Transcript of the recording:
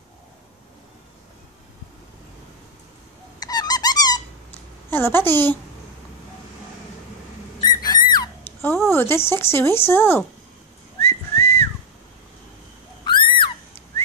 Hello, buddy. Oh, this sexy whistle.